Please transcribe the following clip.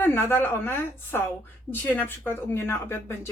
Nadal one są. Dzisiaj na przykład u mnie na obiad będzie